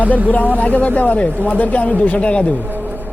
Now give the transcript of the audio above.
তোমাদের ঘোড়া আমার আগে যেতে পারে, তোমাদেরকে আমি 200 টাকা দেবো।